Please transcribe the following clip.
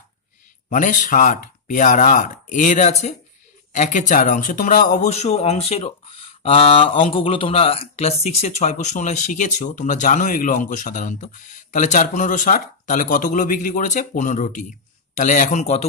মানে 60 পেয়ারার, এর আছে 1/4 অংশ। তোমরা অবশ্য অংশের অঙ্কগুলো তোমরা ক্লাস 6-এর 6 প্রশ্নগুলো শিখেছো, তোমরা জানো এগুলো অঙ্ক সাধারণত। তাহলে 4 15 60, তাহলে কতগুলো বিক্রি করেছে? 15টি। তাহলে এখন কত?